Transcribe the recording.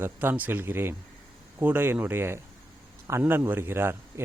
தான் செல்கிறேன். கூட என்னுடைய அண்ணன் வருகிறார்.